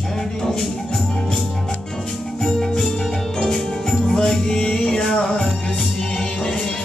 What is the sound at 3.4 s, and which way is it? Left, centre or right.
Music, centre.